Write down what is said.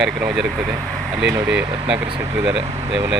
ಕಾರ್ಯಕ್ರಮ ಜರುಗ್ತದೆ. ಅಲ್ಲಿ ನೋಡಿ ರತ್ನಾಕರ್ ಶೆಟ್ಟರು ಇದ್ದಾರೆ ದೇವಾಲಯ.